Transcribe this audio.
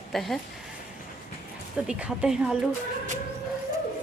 है। तो दिखाते हैं आलू।